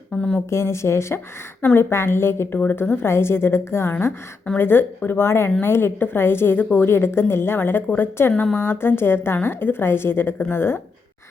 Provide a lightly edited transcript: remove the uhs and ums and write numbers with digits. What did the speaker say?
ഒന്ന് മുക്കിയതിന് ശേഷം നമ്മൾ ഈ പാനിലേക്ക് ഇട്ട് കൊടുത്തൊന്ന് ഫ്രൈ ചെയ്തെടുക്കുകയാണ്. നമ്മളിത് ഒരുപാട് എണ്ണയിലിട്ട് ഫ്രൈ ചെയ്ത് കോരിയെടുക്കുന്നില്ല, വളരെ കുറച്ച് എണ്ണ മാത്രം ചേർത്താണ് ഇത് ഫ്രൈ ചെയ്തെടുക്കുന്നത്.